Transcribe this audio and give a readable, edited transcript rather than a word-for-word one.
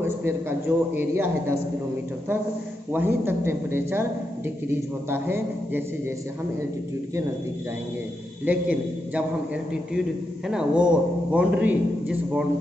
Sphere का जो area है 10 किलोमीटर तक, वहीं तक टेम्परेचर डिक्रीज होता है जैसे जैसे हम एल्टीट्यूड के नज़दीक जाएंगे। लेकिन जब हम एल्टीट्यूड है ना, वो बाउंड्री जिस।